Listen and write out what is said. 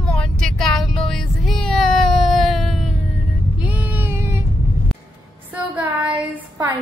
Monte Carlo is here. So guys,